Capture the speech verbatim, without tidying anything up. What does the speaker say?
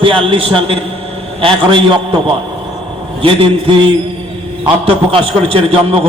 বিয়াল্লিশ সালের এগারোই অক্টোবর যেদিন তিনি আত্মপ্রকাশ করেছেন, জন্মগ্রহণ।